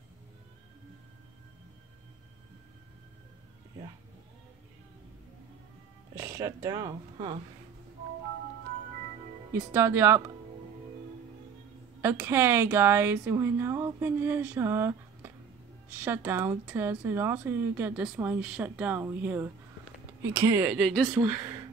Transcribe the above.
Yeah. It's shut down, huh? You start it up. Okay, guys, we now open this shutdown test, and also you get this one shut down here. You can't do this one.